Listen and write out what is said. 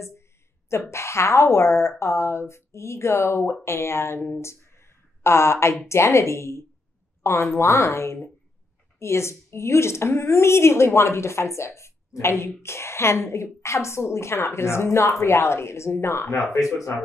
The power of ego and identity online is you just immediately want to be defensive. Yeah. And you absolutely cannot, because it's not reality. It is not. No, Facebook's not.